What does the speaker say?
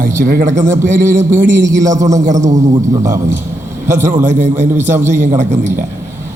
ചിലർ കിടക്കുന്ന പേടി എനിക്കില്ലാത്തതുകൊണ്ടും കിടന്നു പോകുന്നു കൂട്ടിക്കൊണ്ടാൽ മതി, അത്രേ ഉള്ളൂ. അതിന്റെ വിശദാംശം ഞാൻ കിടക്കുന്നില്ല.